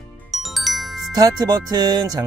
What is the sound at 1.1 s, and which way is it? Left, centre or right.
Speech, right.